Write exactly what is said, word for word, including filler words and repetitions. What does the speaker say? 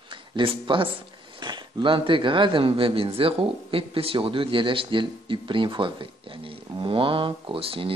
L'espace l'intégrale ما بين zéro et pi sur deux ديال اش؟ ديال u prime fois v، يعني moins cosinus.